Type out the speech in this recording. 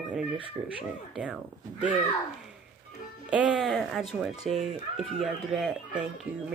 In the description down there. And I just want to say, if you guys do that, thank you.